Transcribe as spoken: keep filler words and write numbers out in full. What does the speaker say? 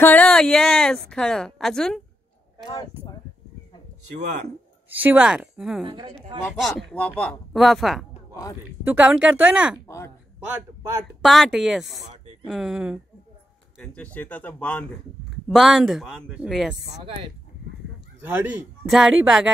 खळ, yes, खळ. अजून? शिवार. शिवार. हं. वाफा, वाफा. वाफा. तू count करतोय ना? पाट, पाट. पाट, येस. त्यांच्या शेताचा बांध. बांध. बांध. येस. झाडी. झाडी, बागा.